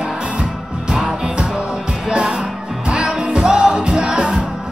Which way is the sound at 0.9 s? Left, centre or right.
Centre.